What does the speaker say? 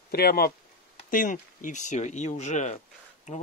Прямо тын и все, и уже.